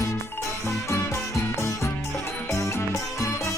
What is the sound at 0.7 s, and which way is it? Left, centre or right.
Music, left.